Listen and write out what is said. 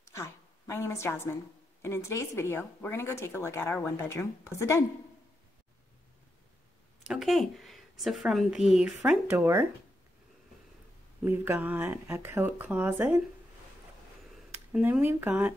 Hi, my name is Jasmine, and in today's video, we're gonna go take a look at our one bedroom plus a den. Okay, so from the front door, we've got a coat closet, and then we've got